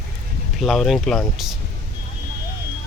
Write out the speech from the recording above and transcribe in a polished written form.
Flowering plants.